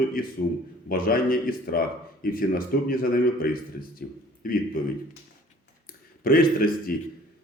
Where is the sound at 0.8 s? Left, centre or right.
Left.